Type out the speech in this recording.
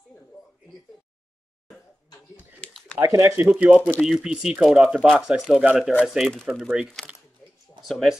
I can actually hook you up with the UPC code off the box. I still got it there. I saved it from the break. So message.